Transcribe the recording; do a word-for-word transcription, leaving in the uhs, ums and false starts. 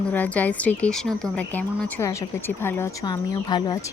বন্ধুরা, জয় শ্রীকৃষ্ণ। তোমরা কেমন আছো? আশা করছি ভালো আছো, আমিও ভালো আছি।